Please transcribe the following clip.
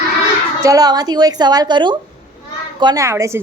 ચલો, આમાંથી હું એક સવાલ કરું. કોને આવડે છે?